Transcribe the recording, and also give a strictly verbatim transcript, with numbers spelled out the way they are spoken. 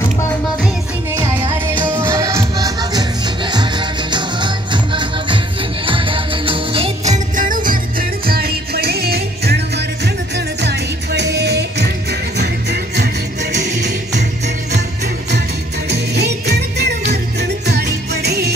અંબામાં બેસીને આયા રે લો. એ ત્રણ ત્રણ વાર ત્રણ તાળી પડે, ત્રણ વાર ત્રણ ત્રણ તાળી પડે. હે ત્રણ ત્રણ વાર ત્રણ તાળી પડે.